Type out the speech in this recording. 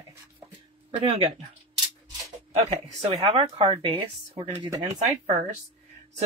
We're doing good. Okay, so we have our card base. We're going to do the inside first. So